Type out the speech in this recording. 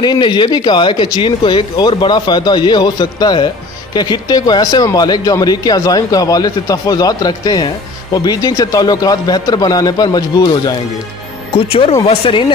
ने यह भी कहा है कि चीन को एक और बड़ा फ़ायदा ये हो सकता है कि खित्ते को ऐसे ममालिक जो अमरीकी अज़ाइम के हवाले से तहफ़्फ़ुज़ात रखते हैं, वो बीजिंग से ताल्लुकात बेहतर बनाने पर मजबूर हो जाएंगे। कुछ और मुबस्सिरीन ने।